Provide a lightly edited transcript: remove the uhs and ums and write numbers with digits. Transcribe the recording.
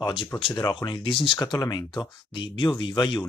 Oggi procederò con il disinscatolamento di BioViva Unit.